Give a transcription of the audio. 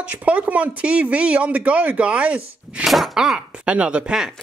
Watch Pokemon TV on the go, guys. Shut up. Another pack.